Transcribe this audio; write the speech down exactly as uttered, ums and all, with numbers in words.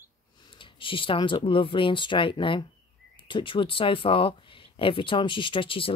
She stands up lovely and straight now. Touch wood so far, every time she stretches her